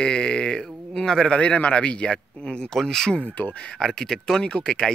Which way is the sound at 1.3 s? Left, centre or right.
Left.